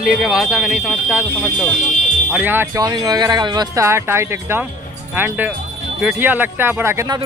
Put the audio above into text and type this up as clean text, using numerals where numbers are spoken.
के भाषा में नहीं समझता है तो समझ लो। और यहाँ चाउमीन वगैरह का व्यवस्था है टाइट एकदम। एंड पेठिया लगता है बड़ा। कितना दूर?